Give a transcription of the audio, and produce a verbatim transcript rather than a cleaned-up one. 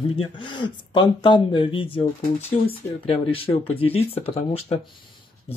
У меня спонтанное видео получилось, прям решил поделиться, потому что